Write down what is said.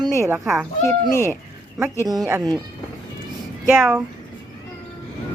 นี่แหละค่ะ คลิปนี้มากินอัน แก้ว